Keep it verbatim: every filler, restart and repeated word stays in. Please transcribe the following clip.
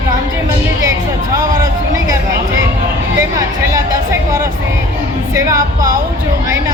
રામજી મંદિર જે એકસો છ વર્ષ જૂની ગરબી છે, તેમાં છેલ્લા દસેક વર્ષથી સેવા આપવા આવું છું. અહીંના.